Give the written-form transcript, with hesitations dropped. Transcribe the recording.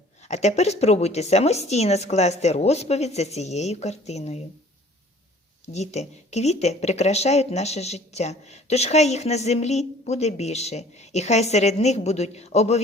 А тепер спробуйте самостійно скласти розповідь за цією картиною. Діти, квіти прикрашають наше життя, тож хай їх на землі буде більше, і хай серед них будуть обов'язково.